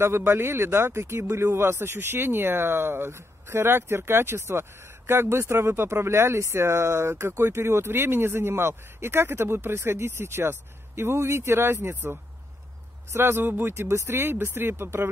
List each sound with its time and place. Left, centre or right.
0.0 s speech: right